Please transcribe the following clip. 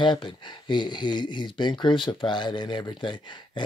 Happened. He's been crucified and everything.